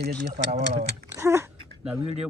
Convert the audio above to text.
دې خو راوړه دا ویډیو.